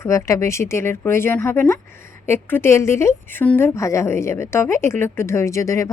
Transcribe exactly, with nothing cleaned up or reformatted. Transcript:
খুব একটা বেশি তেলের প্রয়োজন হবে না, একটু তেল দিলেই সুন্দর ভাজা হয়ে যাবে। তবে এগুলো একটু ধৈর্য ধরে।